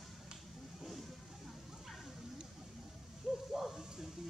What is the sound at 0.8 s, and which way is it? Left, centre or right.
Vehicle, centre.